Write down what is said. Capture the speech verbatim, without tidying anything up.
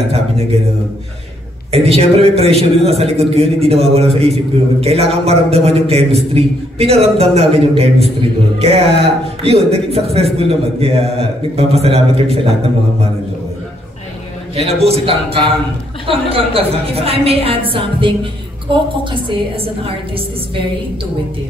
Sabi niya gano'n. Eh di syempre may pressure yun, nasa likod ko yun, hindi nawawala sa isip ko yun. Kailangan maramdaman yung chemistry. Pinaramdam namin yung chemistry doon. Kaya, yun, naging successful naman. Kaya nagpapasalamat kami sa lahat ng mga manonood. Kaya nabuo si Tangkang. Tangkang ka. If I may add something, Coco kasi as an artist is very intuitive.